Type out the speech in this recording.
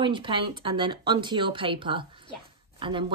Orange paint and then onto your paper. Yeah. And then